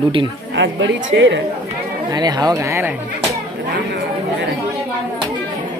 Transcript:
Lutyens. आज बड़ी छे रे। अरे हवा काय रे।